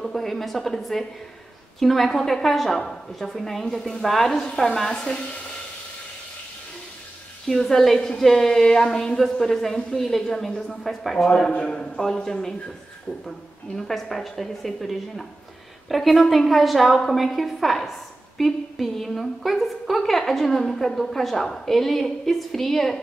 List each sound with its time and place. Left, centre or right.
0.0 s a woman's voice: centre
7.4 s a woman's voice: centre
11.5 s a man's voice: left
13.7 s a woman's voice: centre